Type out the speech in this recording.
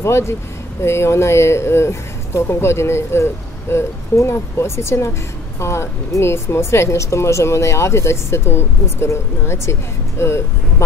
Vodi i ona je tokom godine puna, posjećena, a mi smo srećni što možemo najaviti da će se tu uskoro naći.